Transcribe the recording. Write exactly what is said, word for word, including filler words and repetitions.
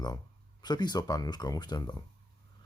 Dom. Przepisał pan już komuś ten dom.